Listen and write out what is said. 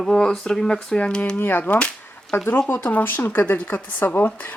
Bo z Zdrobimexu ja nie jadłam. A drugą to mam szynkę delikatesową.